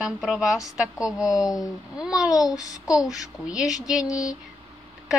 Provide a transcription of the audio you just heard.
Tam pro vás takovou malou zkoušku ježdění.